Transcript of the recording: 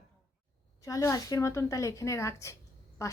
চলো আজকের মতন তাহলে এখানে রাখছি।